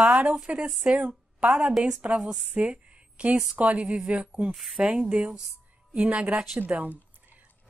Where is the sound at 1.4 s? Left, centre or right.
Centre.